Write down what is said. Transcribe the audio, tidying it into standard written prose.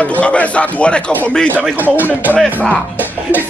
Tu cabeza, tú eres conformista, ven como una empresa. Y